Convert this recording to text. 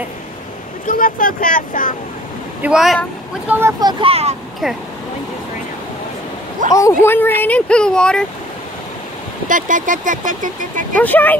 Let's go look for a crab, so. Do what? Let's go look for a crab. Okay. Oh, one ran into the water. Da, da, da, da, da, da, da, da. Don't shine.